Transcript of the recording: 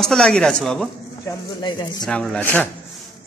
कस्तो लागिरहेछ बाबु? राम्रो लागिरहेछ। राम्रो लाग्छ।